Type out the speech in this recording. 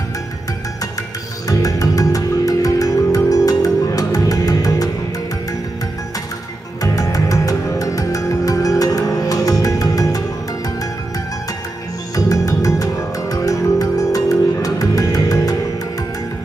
(no speech)